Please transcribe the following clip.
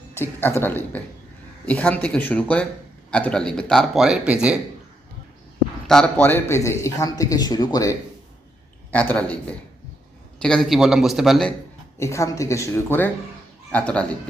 ঠিক এতটা লিখবে। এখান থেকে শুরু করে এতটা লিখবে। তারপরের পেজে এখান থেকে শুরু করে এতটা লিখবে। ঠিক আছে, কি বললাম বুঝতে পারলে? এখান থেকে শুরু করে এতটা লিখবে।